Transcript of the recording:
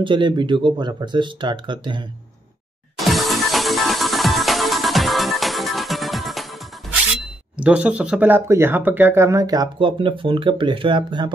चलिए वीडियो को फटाफट से स्टार्ट करते हैं। दोस्तों सबसे पहले आपको यहाँ पर क्या करना है कि आपको अपने फ़ोन के प्ले स्टोर आपको यहाँ पर।